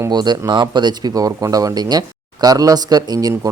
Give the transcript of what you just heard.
போது 40 HP power கொண்ட வண்டிங்க. கர்லாஸ்கர் இன்ஜின் கொண்ட.